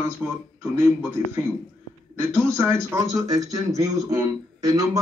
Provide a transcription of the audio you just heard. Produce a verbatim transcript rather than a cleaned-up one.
Transport, to name but a few. The two sides also exchanged views on a number.